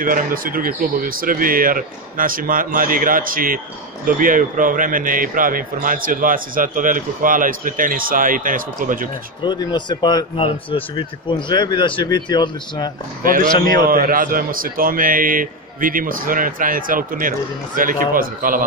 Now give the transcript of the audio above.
Verujem da su i drugi klubovi u Srbiji, jer naši mladi igrači dobijaju pravovremene i prave informacije od vas i zato veliko hvala ispred tenisa i teniskog kluba Đukić. Trudimo se, pa nadam se da će biti pun džep i da će biti odličan nivo tenisa. Radujemo se tome i vidimo se za vreme trajanja celog turnira. Veliki pozdrav, hvala vam.